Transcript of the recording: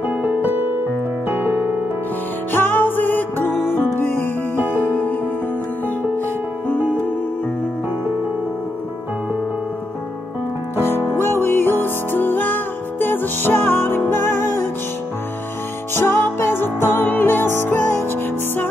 How's it gonna be? Where we used to laugh, there's a shouting match, sharp as a thumbnail scratch.